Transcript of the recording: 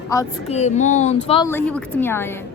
Atkı, mont. Vallahi bıktım yani.